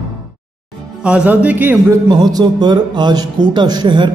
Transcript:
आज़ादी के अमृत महोत्सव पर आज कोटा शहर।